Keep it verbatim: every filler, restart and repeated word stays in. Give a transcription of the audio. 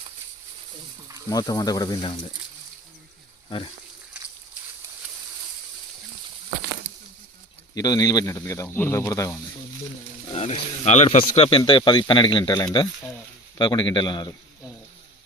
మొత్తం అంతా కూడా పిండి ఉంది. అరే, ఈరోజు నీళ్ళు పెట్టినట్టుంది కదా, బురద బురదగా ఉంది. Already first crop ఎంత? పది పన్నెండు క్వింటాలు అయిందా? పదకొండు క్వింటాలు అన్నారు.